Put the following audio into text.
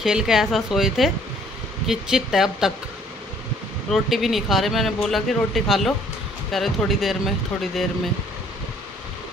खेल के ऐसा सोए थे कि चित्त है अब तक, रोटी भी नहीं खा रहे। मैंने बोला कि रोटी खा लो, कह रहे थोड़ी देर में, थोड़ी देर में।